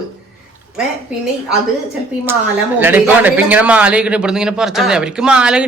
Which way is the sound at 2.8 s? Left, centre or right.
Centre.